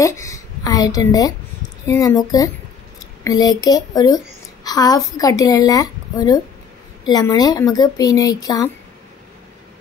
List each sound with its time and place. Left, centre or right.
0.0 s a woman's voice: centre